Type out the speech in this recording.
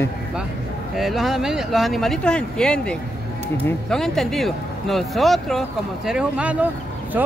¿Va? Los animalitos entienden, son entendidos. Nosotros como seres humanos somos